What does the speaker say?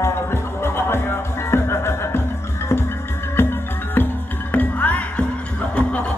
พี่กลัวทำไมอ่ะ